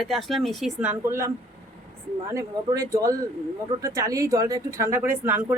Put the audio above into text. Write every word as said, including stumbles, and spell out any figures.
বাড়িতে আসলাম, এসে স্নান করলাম, মানে মোটরের জল, মোটরটা চালিয়েই জলটা একটু ঠান্ডা করে স্নান করে।